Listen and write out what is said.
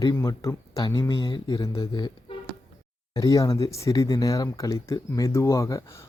நரி மட்டும் தனிமையில் இருந்தது. நரியானது சிறிது நேரம் கழித்து மெதுவாக.